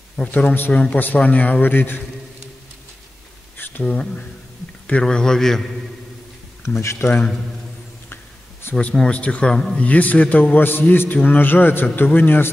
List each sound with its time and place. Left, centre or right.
0.2 s a man's voice: left
3.5 s a sound: left
3.8 s a man's voice: centre
6.6 s speech: left
8.7 s a man's voice: centre
9.8 s a man's voice: left